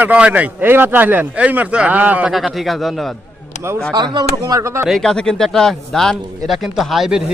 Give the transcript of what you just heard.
হয় নাই। এই মাত্র আসলেন? এই মাত্র। আচ্ছা কাকা, ঠিক আছে, ধন্যবাদ। এই কাছে কিন্তু একটা ধান, এটা কিন্তু হাইব্রিড।